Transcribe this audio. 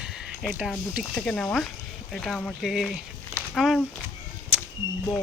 এটা বুটিক থেকে নেওয়া। এটা আমাকে আমার।